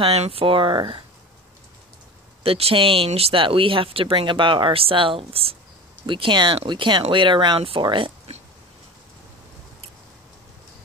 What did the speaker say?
Time for the change that we have to bring about ourselves. We can't wait around for it.